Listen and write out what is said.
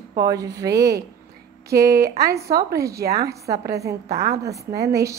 Pode ver que as obras de artes apresentadas, né, neste